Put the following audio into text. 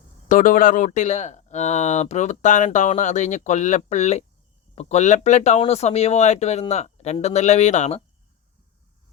തൊടുപുഴ റൂട്ടിൽ പ്രവിത്താനം ടൗണ്, അത് കഴിഞ്ഞ് കൊല്ലപ്പള്ളി. അപ്പോൾ കൊല്ലപ്പള്ളി ടൗണ് സമീപമായിട്ട് വരുന്ന 2 നില വീടാണ്.